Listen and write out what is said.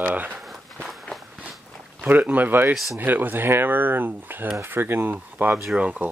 Put it in my vise and hit it with a hammer, and friggin' Bob's your uncle.